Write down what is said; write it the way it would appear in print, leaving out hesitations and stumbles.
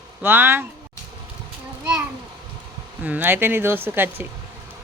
వా. అయితే నీ దోస్తుకి వచ్చి.